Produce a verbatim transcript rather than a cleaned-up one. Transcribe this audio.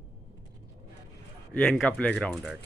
ये इनका प्लेग्राउंड है।